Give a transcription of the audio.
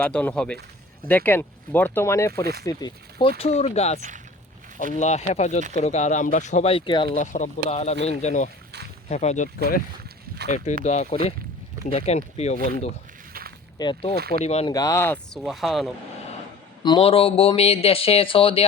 উৎপাদন হবে। দেখেন বর্তমানে পরিস্থিতি, প্রচুর গাছ। আল্লাহ হেফাজত করুক, আর আমরা সবাইকে আল্লাহ রব্বুল আলামিন যেন হেফাজত করে, একটু দোয়া করি। দেখেন প্রিয় বন্ধু, এত পরিমাণ গাছ, সুবহান। মরুভূমি দেশে সৌদি।